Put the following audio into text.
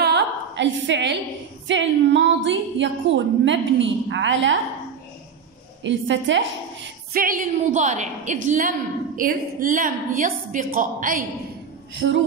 الفعل فعل ماضي يكون مبني على الفتح. فعل المضارع إذ لم يسبق أي حروف.